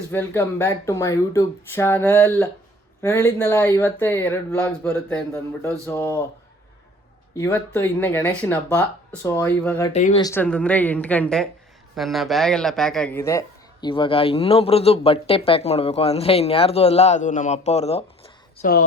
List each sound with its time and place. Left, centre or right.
0.1 s speech: centre
7.3 s speech: centre
9.9 s speech: left